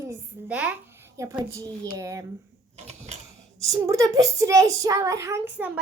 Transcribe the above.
İkincisini de yapacağım. Şimdi burada bir sürü eşya var. Hangisinden